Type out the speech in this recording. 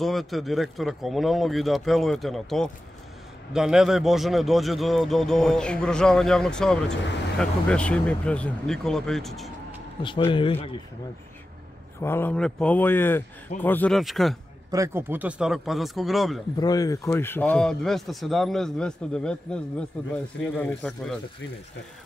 Zovete direktora komunalnog i da apelujete na to da ne daj Bože ne dođe do ugrožavanja javnog saobraćaja. Kako beše ime i prezime? Nikola Pejčić. Gospodine, vi? Hvala vam lepo. Ovo je Kozaračka. Preko puta Starog pazarskog groblja. Brojevi koji su tu? A 217, 219, 221 i tako dalje.